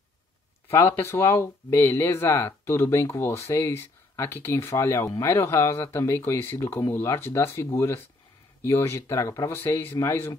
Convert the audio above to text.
Fala pessoal, beleza? Tudo bem com vocês? Aqui quem fala é o Mairo Rosa, também conhecido como Lorde das Figuras. E hoje trago para vocês mais um